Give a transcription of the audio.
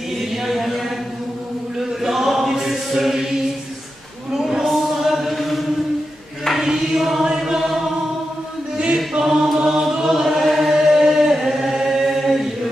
Il vient bientôt le temps des cerises, où l'on sera deux, cueillir en rêvant des pendants d'oreilles.